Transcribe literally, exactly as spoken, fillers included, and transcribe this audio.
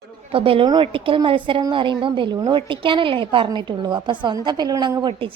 അപ്പോൾ ബലൂൺ പൊട്ടിക്കൽ മത്സരം എന്ന് പറയുമ്പം ബലൂൺ പൊട്ടിക്കാനല്ലേ പറഞ്ഞിട്ടുള്ളൂ. അപ്പോൾ സ്വന്തം ബലൂൺ അങ്ങ് പൊട്ടിച്ച്.